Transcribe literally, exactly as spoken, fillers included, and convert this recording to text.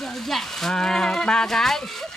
À, ba cái.